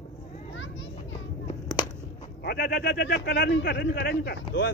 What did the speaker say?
آ جا، جا، جا، جا، جا، رننگ کر، رننگ کر، رننگ کر۔